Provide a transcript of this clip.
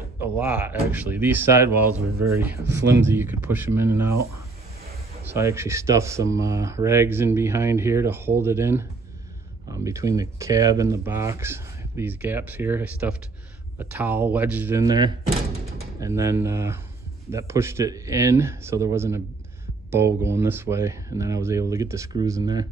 A lot, actually. These sidewalls were very flimsy. You could push them in and out. So I actually stuffed some rags in behind here to hold it in. Between the cab and the box, these gaps here, I stuffed a towel, wedged it in there, and then that pushed it in so there wasn't a bow going this way, and then I was able to get the screws in there.